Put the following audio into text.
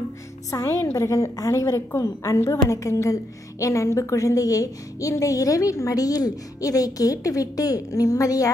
சாய் அன்பர்கள் அனைவருக்கும் அன்பு வணக்கங்கள். என் அன்பு குழந்தையே, இந்த இரவின் மடியில் இதை கேட்டுவிட்டு நிம்மதியாக.